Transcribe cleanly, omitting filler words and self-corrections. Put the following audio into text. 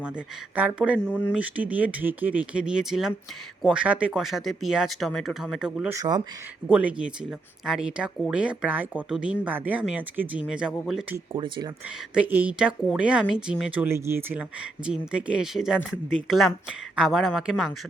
তোমাদের। তারপরে নুন মিষ্টি দিয়ে ঢেকে রেখে দিয়েছিলাম। কষাতে কষাতে পেঁয়াজ টমেটোগুলো সব গলে গিয়েছিল। আর এটা করে প্রায় কতদিন বাদে আমি আজকে জিমে যাব বলে ঠিক করেছিলাম, তো এইটা করে আমি জিমে চলে গিয়েছিলাম। জিম থেকে এসে যা দেখলাম আবার আমাকে মাংস।